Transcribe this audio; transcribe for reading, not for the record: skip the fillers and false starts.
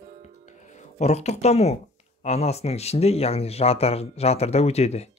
Ұрықтық даму анасының ішінде, яғни жатырда өтеді.